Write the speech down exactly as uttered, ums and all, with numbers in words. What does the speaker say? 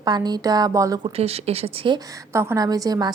পানিটা বলক উঠে এসেছে, তখন আমি যে মাছ।